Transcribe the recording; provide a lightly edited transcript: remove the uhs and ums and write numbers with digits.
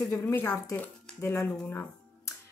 Due prime carte della luna.